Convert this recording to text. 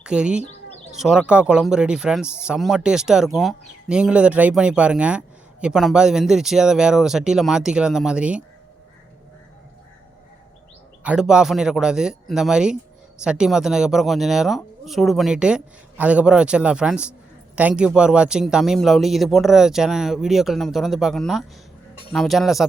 கறி சொரக்காய் குழம்பு ரெடி ஃப்ரெண்ட்ஸ். செம்ம டேஸ்ட்டாக இருக்கும். நீங்களும் இதை ட்ரை பண்ணி பாருங்கள். இப்போ நம்ம அது வெந்துருச்சு. அதை வேறு ஒரு சட்டியில் மாற்றிக்கலாம். இந்த மாதிரி அடுப்பு ஆஃப் பண்ணிடக்கூடாது. இந்த மாதிரி சட்டி மாற்றினதுக்கப்புறம் கொஞ்சம் நேரம் சூடு பண்ணிவிட்டு அதுக்கப்புறம் வச்சிடலாம் friends. Thank you for வாட்சிங் தமீம் லவ்லி. இது போன்ற சேனல் வீடியோக்கள் நம்ம தொடர்ந்து பார்க்கணுன்னா நம்ம சேனலை.